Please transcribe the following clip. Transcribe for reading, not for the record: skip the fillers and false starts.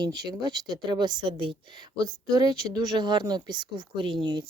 Бачите, треба садити. От, до речі, дуже гарно в піску вкорінюється.